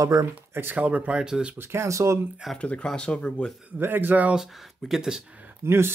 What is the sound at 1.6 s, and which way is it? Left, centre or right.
Speech, right.